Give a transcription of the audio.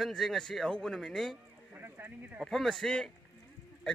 ꯉꯁꯤ ꯑꯍꯧꯕ ꯅꯨꯃꯤꯠꯅꯤ꯫ ꯃꯐꯝ ꯑꯁꯤ।